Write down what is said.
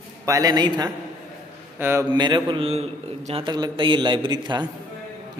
पहले नहीं था। मेरे को जहाँ तक लगता है ये लाइब्रेरी था।